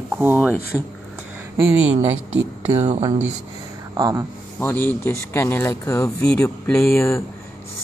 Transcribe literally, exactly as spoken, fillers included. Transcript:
Cool actually. Really, really nice detail on this um body, just kinda like a video player.